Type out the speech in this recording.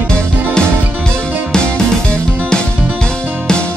(no speech)